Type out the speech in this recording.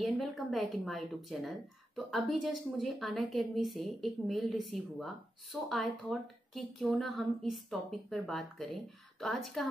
And welcome back in my YouTube channel. तो अभी just मुझे अनअकैडमी से एक मेल रिसीव हुआ, सो I thought कि क्यों ना हम इस टॉपिक पर बात करें। तो आज का